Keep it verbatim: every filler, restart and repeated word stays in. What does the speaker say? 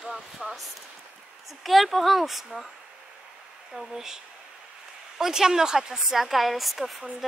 Fast. So gelb-orange noch, glaube ich. Und ich habe noch etwas sehr Geiles gefunden.